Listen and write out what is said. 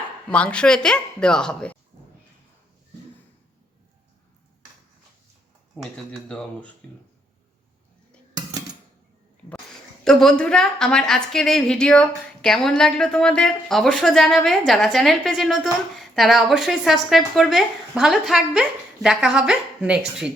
মাংস এতে দেওয়া হবে। এটা দিয়ে দেওয়া মুশকিল। তো বন্ধুরা, আমার আজকের এই ভিডিও কেমন লাগলো তোমাদের অবশ্য জানাবে। যারা চ্যানেল পেজে নতুন তারা অবশ্যই সাবস্ক্রাইব করবে। ভালো থাকবে, দেখা হবে নেক্সট ভিডিও।